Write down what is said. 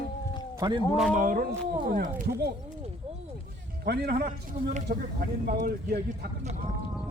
관인 문화마을은 어떠냐? 저거 관인 하나 찍으면 저게 관인마을 이야기 다 끝난 거야.